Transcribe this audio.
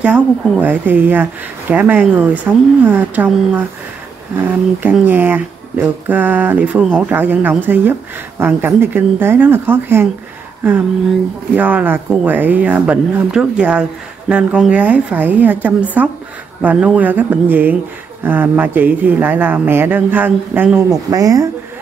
Cháu của cô Huệ thì cả ba người sống trong căn nhà được địa phương hỗ trợ vận động xây giúp. Hoàn cảnh thì kinh tế rất là khó khăn. Do là cô Huệ bệnh hôm trước giờ nên con gái phải chăm sóc và nuôi ở các bệnh viện, mà chị thì lại là mẹ đơn thân đang nuôi một bé.